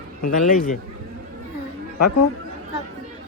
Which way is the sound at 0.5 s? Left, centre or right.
Left.